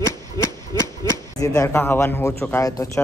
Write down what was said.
इधर का हवन हो चुका है, तो चलो।